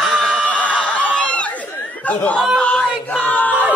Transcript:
Oh my God!